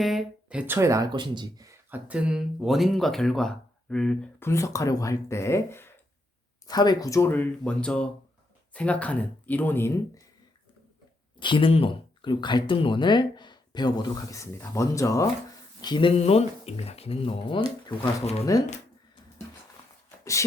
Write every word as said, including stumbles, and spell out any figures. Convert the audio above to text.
대처해 나갈 것인지 같은 원인과 결과를 분석하려고 할 때 사회 구조를 먼저 생각하는 이론인 기능론 그리고 갈등론을 배워보도록 하겠습니다. 먼저 기능론입니다. 기능론 교과서로는.